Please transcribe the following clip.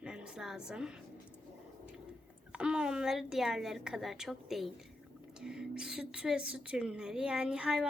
Lazım. Ama onları diğerleri kadar çok değil. Süt ve süt ürünleri, yani hayvan.